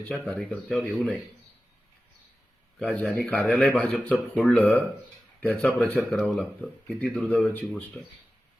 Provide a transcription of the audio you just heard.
कार्यकर्त्यावर येऊ नये का? ज्यांनी कार्यालय भाजपचं फोडलं त्याचा प्रचार करावा लागतं. किती दुर्दैवाची गोष्ट आहे.